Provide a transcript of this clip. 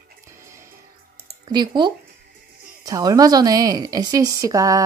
그리고 자, 얼마 전에 SEC가